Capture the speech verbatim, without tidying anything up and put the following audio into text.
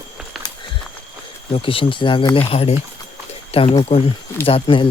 लोकेशनची जागा लय हार्ड आहे, त्यामुळे कोण जात नाही.